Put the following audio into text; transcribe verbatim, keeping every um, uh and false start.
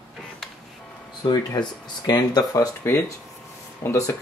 So it has scanned the first page on the screen.